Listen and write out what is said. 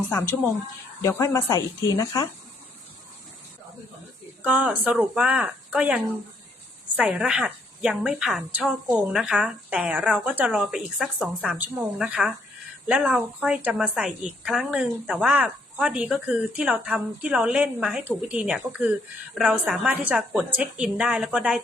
2-3 ชั่วโมง เดี๋ยวค่อยมาใส่อีกทีนะคะ ก็สรุปว่าก็ยัง ใส่รหัสยังไม่ผ่านฉ้อโกงนะคะ แต่เราก็จะรอไปอีกสัก 2-3 ชั่วโมงนะคะ แล้วเราค่อยจะมาใส่อีกครั้งหนึ่งแต่ว่าข้อดีก็คือที่เราทำที่เราเล่นมาให้ถูกวิธีเนี่ยก็คือเราสามารถที่จะกดเช็คอินได้แล้วก็ได้